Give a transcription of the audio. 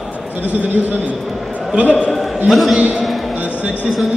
So this is the new Sunny. तो मतलब You see a sexy Sunny.